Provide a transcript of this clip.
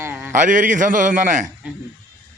அது வரைக்கும் சந்தோஷம் தானே?